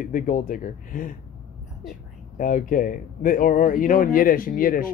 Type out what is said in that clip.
The gold digger. That's right. Okay. Or you know, in Yiddish.